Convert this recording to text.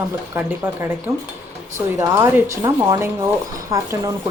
நம்மளுக்கு கண்டிப்பாக கிடைக்கும். ஸோ இது ஆறிடுச்சுன்னா மார்னிங்கோ ஆஃப்டர்நூன்.